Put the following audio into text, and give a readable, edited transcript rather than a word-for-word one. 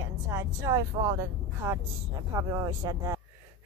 Inside. Sorry for all the cuts. I probably already said that.